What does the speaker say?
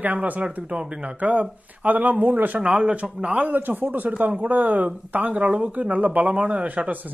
கேமராஸ்லாம் எடுத்துக்கிட்டோம் அப்படின்னாக்கா அதெல்லாம் 3 லட்சம் 4 லட்சம் 4 லட்சம் ஃபோட்டோஸ் எடுத்தாலும் கூட தாங்குற அளவுக்கு நல்ல பலமான ஷட்டர்ஸ்.